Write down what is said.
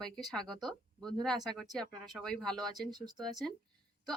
সবাইকে স্বাগত। বন্ধুরা, আশা করছি আপনারা সবাই ভালো আছেন, সুস্থ আছেন। তো